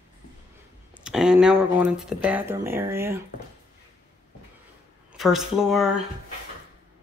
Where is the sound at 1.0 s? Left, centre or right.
Centre.